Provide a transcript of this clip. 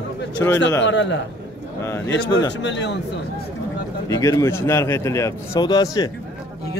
Chiroylilar. Qoralar. Ha, nechi puldan? 23 million so'm. 23 narx aytilyapti. Savdosi?